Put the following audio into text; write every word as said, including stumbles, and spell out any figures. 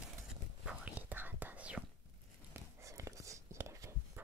Pour l'hydratation, celui-ci il est fait pour.